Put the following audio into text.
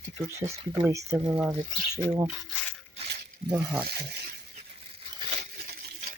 І тут ще з-під листя вилазить, тут ще його багато.